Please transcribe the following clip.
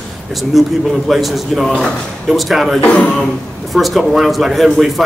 and some new people in places. You know, it was kind of, you know, the first couple rounds like a heavyweight fight.